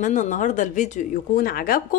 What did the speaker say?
أتمنى النهارده الفيديو يكون عجبكم.